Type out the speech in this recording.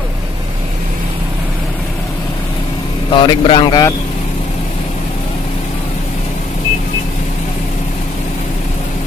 Torik berangkat.